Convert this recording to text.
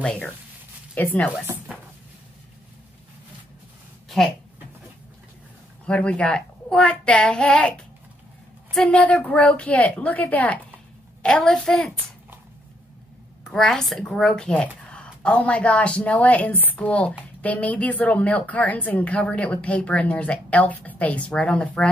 Later. It's Noah's. Okay. What do we got? What the heck? It's another grow kit. Look at that. Elephant grass grow kit. Oh my gosh, Noah in school, they made these little milk cartons and covered it with paper, and there's an elf face right on the front.